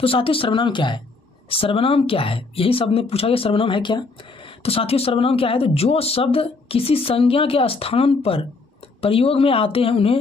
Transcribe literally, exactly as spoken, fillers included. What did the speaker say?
तो साथियों सर्वनाम क्या है, सर्वनाम क्या है, यही शब्द में पूछा गया सर्वनाम है क्या। तो साथियों सर्वनाम क्या है, तो जो शब्द किसी संज्ञा के स्थान पर प्रयोग में आते हैं उन्हें।